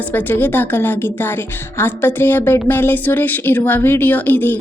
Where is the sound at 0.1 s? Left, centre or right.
Left.